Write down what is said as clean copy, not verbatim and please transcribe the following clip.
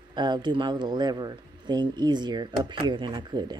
Do my little lever thing easier up here than I could down.